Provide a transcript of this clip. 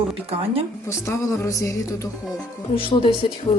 Випікання поставила в розігріту духовку. Пройшло 10 хвилин.